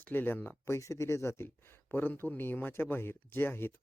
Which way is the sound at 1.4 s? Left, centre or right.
Left.